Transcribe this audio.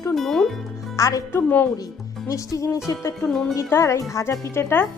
একটু নুন আর একটু মৌরি, মিষ্টি জিনিসের তো একটু নুন দিতে হয়। আর এই ভাজা পিঠেটা।